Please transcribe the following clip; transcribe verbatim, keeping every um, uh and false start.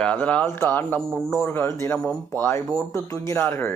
அதனால் தான் நம் முன்னோர்கள் தினமும் பாய் போட்டு தூங்கினார்கள்.